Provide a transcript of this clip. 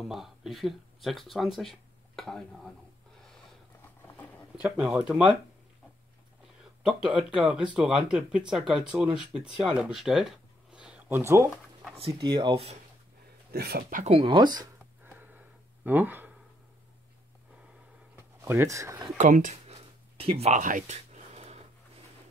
Nummer wie viel? 26? Keine Ahnung. Ich habe mir heute mal Dr. Oetker Ristorante Pizza Calzone Speziale bestellt. Und so sieht die auf der Verpackung aus. Ja. Und jetzt kommt die Wahrheit.